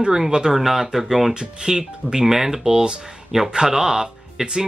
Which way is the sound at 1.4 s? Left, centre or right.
Right.